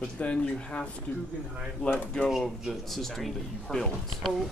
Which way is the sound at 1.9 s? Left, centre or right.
Centre.